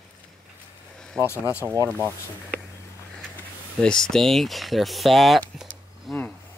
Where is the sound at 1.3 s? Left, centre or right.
Left.